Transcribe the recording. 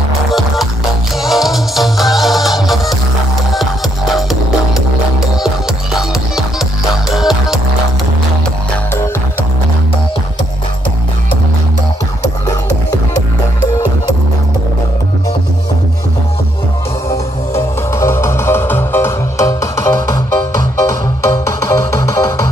(no speech)